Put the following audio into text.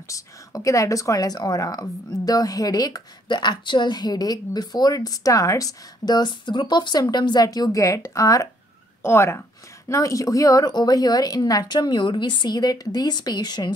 Okay, that is called as aura. The headache, the actual headache before it starts, the group of symptoms that you get are aura. Now here, over here in Natrum Mur, we see that these patients,